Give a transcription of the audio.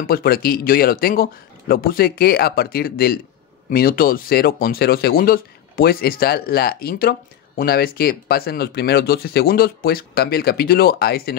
Pues por aquí yo ya lo tengo. Lo puse que a partir del minuto 0 con 0 segundos pues está la intro. Una vez que pasen los primeros 12 segundos, pues cambia el capítulo a este.